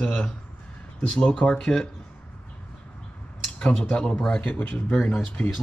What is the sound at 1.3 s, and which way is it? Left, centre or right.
Speech, centre.